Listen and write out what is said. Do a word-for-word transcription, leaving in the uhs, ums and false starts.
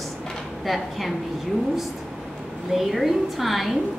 That can be used later in time.